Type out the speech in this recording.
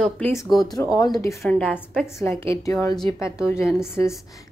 So please go through all the different aspects like etiology, pathogenesis,